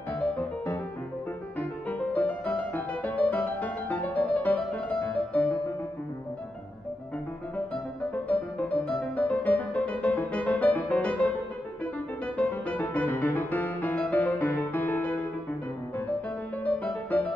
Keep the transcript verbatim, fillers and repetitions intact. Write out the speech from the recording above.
(no speech)